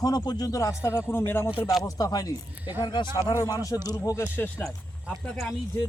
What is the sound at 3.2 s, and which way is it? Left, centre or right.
Speech, left.